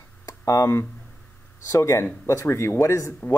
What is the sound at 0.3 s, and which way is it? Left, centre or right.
Speech, left.